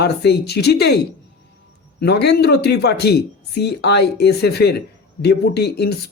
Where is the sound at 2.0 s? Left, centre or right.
Left.